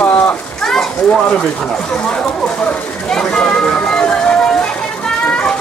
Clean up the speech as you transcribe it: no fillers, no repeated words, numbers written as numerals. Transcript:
こうあるべきな。